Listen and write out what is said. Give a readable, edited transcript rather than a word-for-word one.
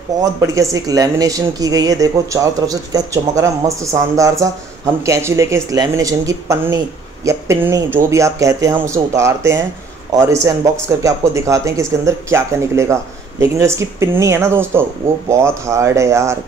बहुत बढ़िया से एक लेमिनेशन की गई है। देखो चारों तरफ से क्या चमक रहा है, मस्त शानदार सा। हम कैंची लेके इस लेमिनेशन की पन्नी या पिन्नी जो भी आप कहते हैं हम उसे उतारते हैं और इसे अनबॉक्स करके आपको दिखाते हैं कि इसके अंदर क्या क्या निकलेगा। लेकिन जो इसकी पिन्नी है ना दोस्तों, वो बहुत हार्ड है यार।